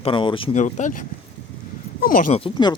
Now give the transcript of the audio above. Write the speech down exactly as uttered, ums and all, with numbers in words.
Праворуч Міротель. Ну, можна тут Міротель.